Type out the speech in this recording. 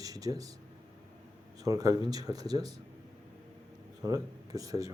Yaşayacağız. Sonra kalbini çıkartacağız. Sonra göstereceğim.